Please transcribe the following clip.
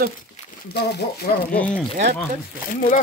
Ta bo, la bo.